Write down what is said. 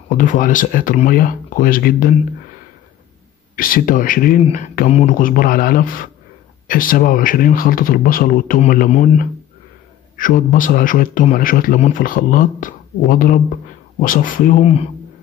واضيفه على سقاية المية كويس جدا. 26 كمون وكزبرة على علف. 27 خلطة البصل والثوم والليمون، شوية بصل على شوية توم على شوية ليمون في الخلاط، واضرب واصفيهم.